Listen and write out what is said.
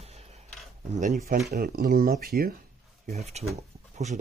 And then you find a little knob here. You have to push it.